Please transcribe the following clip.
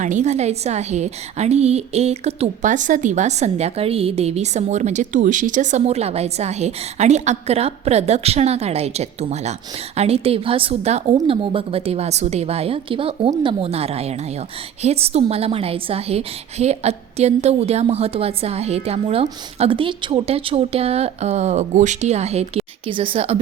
पाणी घालायचं आहे आणि एक तुपाचा दिवा संध्याकाळी देवीसमोर म्हणजे तुळशीच्या समोर लावायचा आहे आणि 11 प्रदक्षिणा काढायच्या आहेत तुम्हाला. आणि तेव्हासुद्धा ओम नमो भगवते वासुदेवाय किंवा ओम नमो नारायणाय हेच तुम्हाला म्हणायचं आहे. हे अत्यंत उद्या महत्त्वाचं आहे. त्यामुळं अगदी छोट्या छोट्या गोष्टी आहेत की जसं.